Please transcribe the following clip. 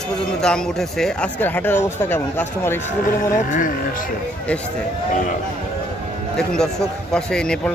পর্যন্ত দাম উঠেছে। আজকের হাটের অবস্থা কেমন? কাস্টমার এসেছে বলে মনে হচ্ছে? হ্যাঁ, এসছে। দেখুন দর্শক, পাশে নেপাল।